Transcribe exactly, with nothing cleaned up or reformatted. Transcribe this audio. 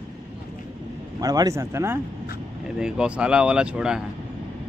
मारवाड़ी संस्था ना, ये देखिए गौशाला वाला छोड़ा है।